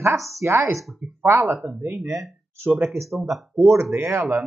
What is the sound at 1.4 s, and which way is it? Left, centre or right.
Speech, right.